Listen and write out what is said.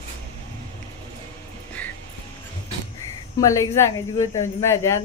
मला एक सांगायची गोष्ट म्हणजे माझ्या.